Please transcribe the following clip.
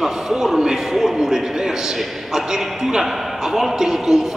Forme e formule diverse, addirittura a volte in conflitto.